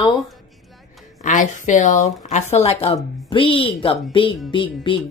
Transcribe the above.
I feel like a big, big, big, big.